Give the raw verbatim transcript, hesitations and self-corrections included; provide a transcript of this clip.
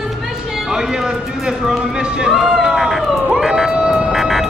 Mission. Oh yeah, let's do this. We're on a mission. Let's go.